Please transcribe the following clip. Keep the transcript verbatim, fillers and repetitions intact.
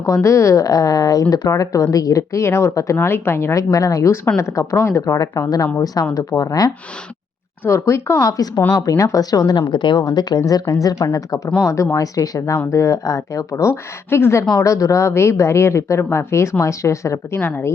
வந்து இந்த ப்ராடக்ட் வந்து இருக்குது. ஏன்னா ஒரு பத்து நாளைக்கு பதினஞ்சு நாளைக்கு மேலே நான் யூஸ் பண்ணதுக்கப்புறம் இந்த ப்ராடக்ட்டை வந்து நான் முழுசாக வந்து போடுறேன். ஸோ ஒரு குயிக்காக ஆஃபீஸ் போனோம் அப்படின்னா ஃபஸ்ட்டு வந்து நமக்கு தேவை வந்து கிளென்சர். கிளென்சர் பண்ணதுக்கப்புறமா வந்து மாய்ஸ்சரைசர் தான் வந்து தேவைப்படும். ஃபிக்ஸ் தர்மாவோட துராவே barrier repair face மாய்ஸ்சரைசரை பற்றி நான் நிறைய.